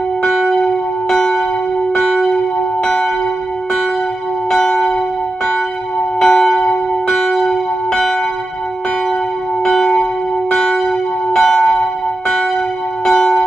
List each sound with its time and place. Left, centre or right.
0.2 s church bell: centre
4.5 s church bell: centre
6.1 s church bell: centre
10.5 s church bell: centre